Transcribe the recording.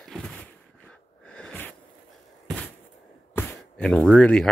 And really